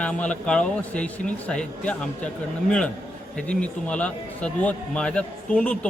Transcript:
आम्हाला कळावं, शैक्षणिक साहित्य आमच्याकडनं मिळेल, ह्याची मी तुम्हाला सद्वत माझ्या तोंडून.